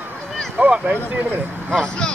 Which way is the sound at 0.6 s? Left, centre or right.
Centre.